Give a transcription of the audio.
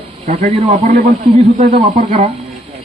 काकाजीने वापरले, पण तुम्ही सुद्धा याचा वापर करा.